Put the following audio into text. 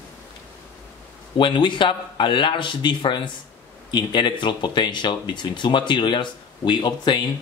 When we have a large difference in electrode potential between two materials, we obtain